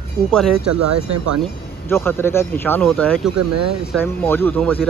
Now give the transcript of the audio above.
ऊपर है चल रहा है इस टाइम पानी, जो ख़तरे का एक निशान होता है। क्योंकि मैं इस टाइम मौजूद हूँ वज़ीर।